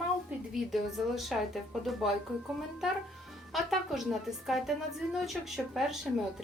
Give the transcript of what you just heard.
Під відео залишайте вподобайку і коментар, а також натискайте на дзвіночок, щоб першими отримати.